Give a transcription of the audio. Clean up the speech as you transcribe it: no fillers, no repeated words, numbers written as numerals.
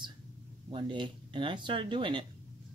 one day, and I started doing it.